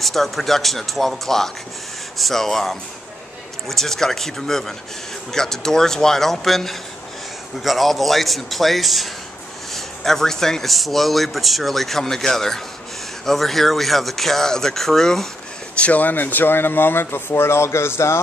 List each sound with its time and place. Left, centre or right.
0.0 s a man's voice: centre
15.7 s speech: left